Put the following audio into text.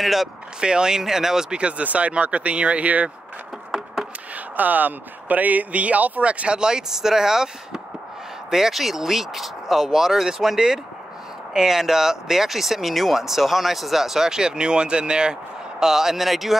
Ended up failing, and that was because the side marker thingy right here. But the AlphaRex headlights that I have, they actually leaked water, this one did, and they actually sent me new ones. So how nice is that? So I actually have new ones in there. And then I do